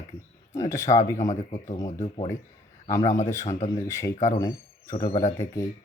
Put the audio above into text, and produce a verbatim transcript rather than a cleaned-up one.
এটা স্বাভাবিক, আমাদের কর্তব্যের মধ্যেও পড়ে। আমরা আমাদের সন্তানদেরকে সেই কারণে ছোটোবেলা থেকেই।